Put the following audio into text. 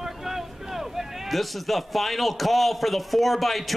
This is the final call for the 4x2.